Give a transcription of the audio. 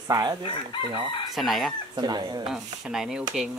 Sải á chứ, phải hả? Sải này á? Sải này. Sải này ni ok.